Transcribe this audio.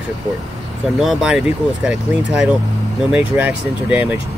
Report. So I know I'm buying a vehicle that's got a clean title, no major accidents or damage.